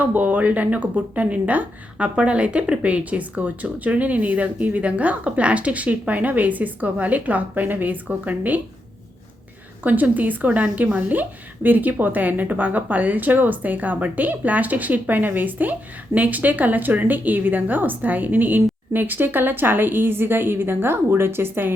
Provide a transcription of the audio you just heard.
బోల్డ్ అని ఒక బుట్ట నిండా అప్పడాలు అయితే ప్రిపేర్ చేసుకోవచ్చు. చూడండి, నేను ఈ విధంగా ఒక ప్లాస్టిక్ షీట్ పైన వేసేసుకోవాలి, క్లాత్ పైన వేసుకోకండి. కొంచెం తీసుకోవడానికి మళ్ళీ విరిగిపోతాయి అన్నట్టు, బాగా పల్చగా వస్తాయి కాబట్టి ప్లాస్టిక్ షీట్ పైన వేస్తే నెక్స్ట్ డే కల్లా చూడండి ఈ విధంగా వస్తాయి. నేను నెక్స్ట్ డే కల్లా చాలా ఈజీగా ఈ విధంగా ఊడొచ్చేస్తాయి.